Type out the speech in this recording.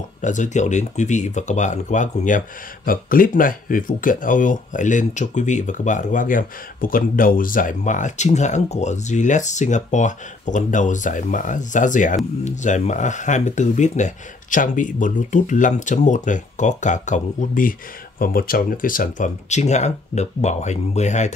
Đã giới thiệu đến quý vị và các bạn, các bác cùng em. Và clip này về phụ kiện audio hãy lên cho quý vị và các bạn, các bác em một con đầu giải mã chính hãng của Gillette Singapore, một con đầu giải mã giá rẻ, giải mã 24 bit này, trang bị Bluetooth 5.1 này, có cả cổng USB và một trong những cái sản phẩm chính hãng được bảo hành 12.